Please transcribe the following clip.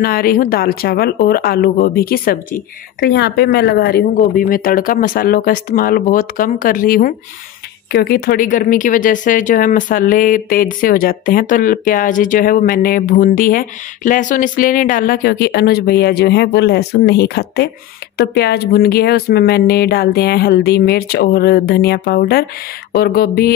बना रही हूँ दाल चावल और आलू गोभी की सब्जी। तो यहाँ पे मैं लगा रही हूँ गोभी में तड़का। मसालों का इस्तेमाल बहुत कम कर रही हूँ क्योंकि थोड़ी गर्मी की वजह से जो है मसाले तेज़ से हो जाते हैं। तो प्याज जो है वो मैंने भून दी है। लहसुन इसलिए नहीं डाला क्योंकि अनुज भैया जो है वो लहसुन नहीं खाते। तो प्याज भुन गई है, उसमें मैंने डाल दिया है हल्दी, मिर्च और धनिया पाउडर। और गोभी।